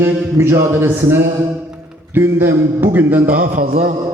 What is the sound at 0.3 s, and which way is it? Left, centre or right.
Speech, right.